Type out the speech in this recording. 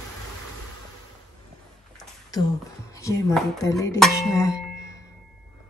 तो ये हमारी पहली डिश है।